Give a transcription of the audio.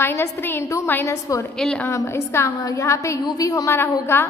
-3 into -4। इसका यहाँ पे uv हमारा होगा।